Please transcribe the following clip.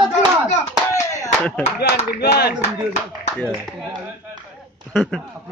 Good one, good one. Yeah.